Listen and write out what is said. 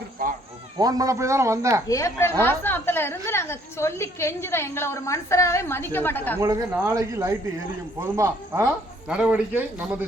Phone பண்ண போய் தானே வந்தேன். ஏப்ரல் மாசத்துல இருந்து நாங்க சொல்லி கெஞ்சுதான், எங்களை ஒரு மனுஷராவே மதிக்க மாட்டேங்காங்க. உங்களுக்கு நாளைக்கு லைட்டு எரியும், போதுமா? நடவடிக்கை நமது.